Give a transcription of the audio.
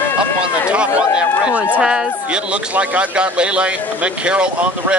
Up on the top on that red Cortez. It looks like I've got Layla McCarroll on the red.